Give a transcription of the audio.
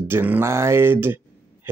Denied.